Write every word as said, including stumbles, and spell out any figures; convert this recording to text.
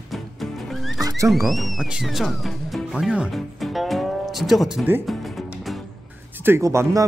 가짜인가? 아, 진짜 아니야. 진짜 같은데? 진짜 이거 맞나?